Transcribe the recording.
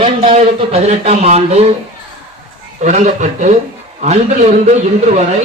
2018ஆம் ஆண்டு தொடங்கப்பட்டு அன்றிலிருந்து இன்று வரை.